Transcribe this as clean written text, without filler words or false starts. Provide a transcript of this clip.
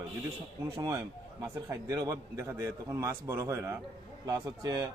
যদি কোনো সময় মাছের খাদ্যের অভাব দেখা দেয় তখন মাছ বড় হয় না, প্লাস হচ্ছে।